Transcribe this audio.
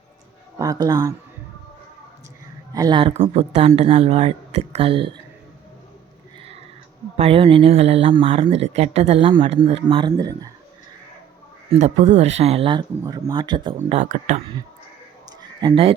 பார்க்கலாம். எல்லாருக்கும் புத்தாண்டு நல்வாழ்த்துக்கள். பழைய நினைவுகளெல்லாம் மறந்துடு, கெட்டதெல்லாம் மறந்துடுங்க. இந்த புது வருஷம் எல்லாருக்கும் ஒரு மாற்றத்தை உண்டாக்கட்டும்.